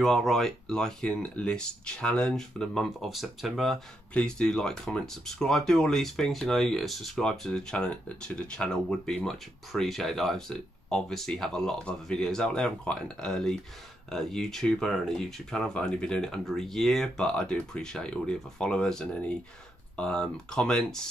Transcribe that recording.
You are right liking this challenge for the month of September, please do like, comment, subscribe, do all these things. You know, subscribe to the channel would be much appreciated. I obviously have a lot of other videos out there. I'm quite an early YouTuber and a YouTube channel. I've only been doing it under a year, but I do appreciate all the other followers and any comments.